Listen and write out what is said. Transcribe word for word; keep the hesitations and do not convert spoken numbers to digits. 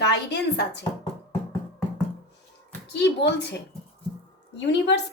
Guidance আছে, কি বলছে ইউনিভার্স?